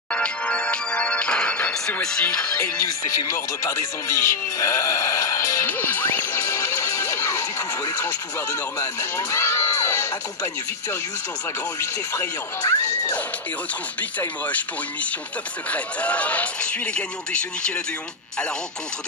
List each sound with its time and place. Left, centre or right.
0.1 s music: centre
3.1 s speech: left
5.7 s music: left
8.7 s speech: left
14.2 s speech: left
15.7 s a man's voice: centre